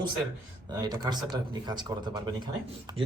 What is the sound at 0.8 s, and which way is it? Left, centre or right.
Speech, centre.